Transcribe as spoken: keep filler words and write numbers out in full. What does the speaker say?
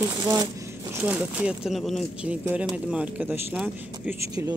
Var. Şu anda fiyatını bununkini göremedim arkadaşlar. üç kilo.